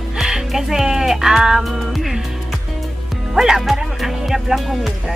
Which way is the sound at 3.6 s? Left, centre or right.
Centre.